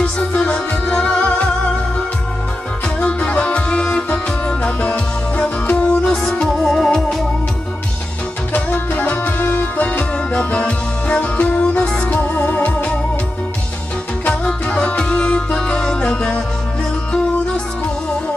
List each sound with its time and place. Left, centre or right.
0.0 s music: left
3.0 s music: centre
6.4 s organ: centre
8.5 s music: left
14.2 s music: left